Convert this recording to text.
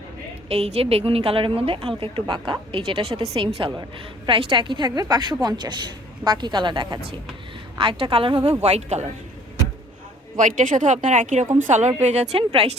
এই যে বেগুনি কালারের মধ্যে হালকা একটু বাঁকা, এই যেটার সাথে সেম সালোয়ার। প্রাইসটা একই থাকবে 550। বাকি কালার দেখাচ্ছি। আরেকটা কালার হবে হোয়াইট কালার। হোয়াইটটার সাথেও আপনারা একই রকম সালোয়ার পেয়ে যাচ্ছেন। প্রাইসটা।